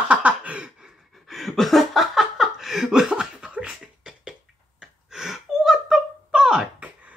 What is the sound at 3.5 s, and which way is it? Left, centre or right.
Beatboxing, centre.